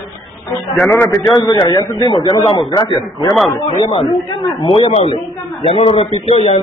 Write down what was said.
Ya no repitió eso, señora, ya entendimos, ya nos vamos, gracias. Muy amable, muy amable. Nunca más. Muy amable. Nunca más. Ya no lo repitió, ya.